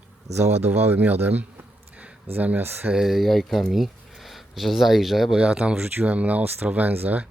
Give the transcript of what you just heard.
Załadowały miodem zamiast jajkami, że zajrzę, bo ja tam wrzuciłem na ostro węzę.